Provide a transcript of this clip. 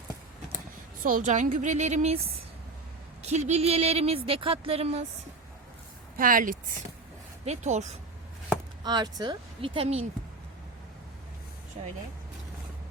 Solucan gübrelerimiz, kilbilyelerimiz, dekatlarımız, perlit ve torf artı vitamin. Şöyle.